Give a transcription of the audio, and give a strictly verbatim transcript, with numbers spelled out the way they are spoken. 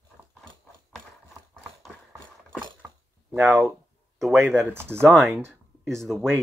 Now, the way that it's designed is the weight.